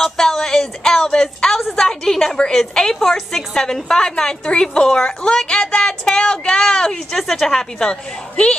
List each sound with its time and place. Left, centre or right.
0.0 s speech: centre